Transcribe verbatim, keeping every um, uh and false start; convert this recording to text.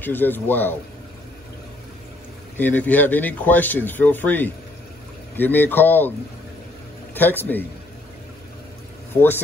As well. And if you have any questions, feel free. Give me a call, text me, four six.